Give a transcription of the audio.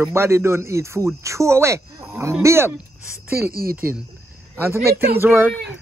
Everybody don't eat food, throw away. And babe, still eating. And to make things work,